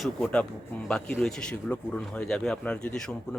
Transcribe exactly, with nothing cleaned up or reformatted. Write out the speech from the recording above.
কোটা বাকি রয়েছে সেগুলো পূরণ হয়ে যাবে। আপনার যদি সম্পূর্ণ।